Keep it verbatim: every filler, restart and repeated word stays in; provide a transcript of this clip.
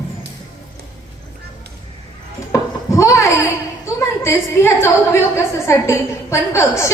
हो आई, तू म्हणतेस की ह्याचा उपयोग कशासाठी, पण बघ.